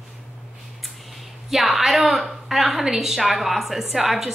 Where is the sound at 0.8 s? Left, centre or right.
Centre.